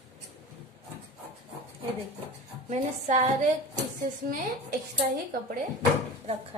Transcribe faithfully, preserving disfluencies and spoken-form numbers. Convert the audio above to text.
ये देखिए, मैंने सारे पीसेस में एक्स्ट्रा ही कपड़े रखा।